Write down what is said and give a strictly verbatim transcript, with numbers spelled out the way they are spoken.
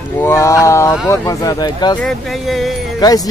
वाह, बहुत मजा आता है। गाइस।